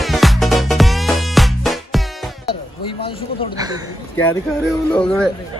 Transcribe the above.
वो हिमांशु को थोड़ी नहीं देख। क्या दिखा रहे हो लोग में?